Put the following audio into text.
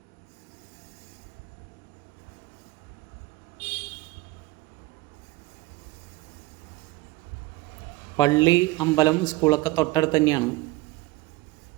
പള്ളി, അമ്പലം, സ്കൂളൊക്കെ തൊട്ടടുത്ത് തന്നെയാണ്.